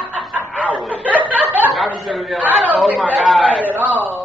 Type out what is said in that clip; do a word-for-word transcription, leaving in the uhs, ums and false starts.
I would. I be sitting there like, oh I don't think my God. that's right at all.